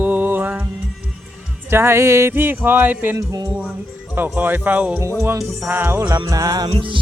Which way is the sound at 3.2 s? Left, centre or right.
Right.